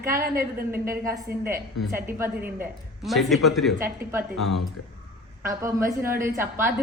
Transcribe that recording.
ഇക്കാകന്റെ അടുത്തുണ്ട് എന്റെ ഒരു കസിന്റെ ചട്ടിപ്പത്തിരിന്റെ. ചട്ടിപ്പത്തിരിയോ? ചട്ടിപ്പത്തിരി. ആ, ഓക്കെ. അപ്പൊ ഉമ്മച്ചിനോട് ചപ്പാത്തി.